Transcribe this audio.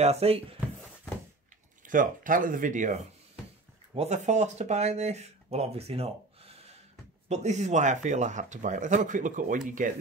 So, title of the video. Was I forced to buy this? Well, obviously not. But this is why I feel I had to buy it. Let's have a quick look at what you get.